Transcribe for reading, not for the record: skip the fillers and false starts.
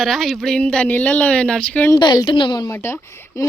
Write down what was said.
ఇప్పుడు ఇంత నీళ్ళల్లో మేము నడుచుకుంటూ వెళ్తున్నాం అనమాట.